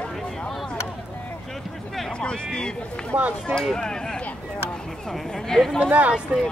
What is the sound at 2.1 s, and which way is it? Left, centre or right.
Speech, left.